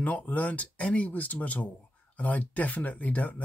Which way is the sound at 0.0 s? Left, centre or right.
Left.